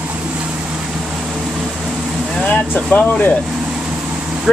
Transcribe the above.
And that's about it.